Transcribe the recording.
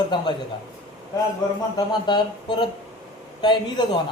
थांबायचं का? तासभर म्हणता म्हणता परत टाईम इथंच होणार.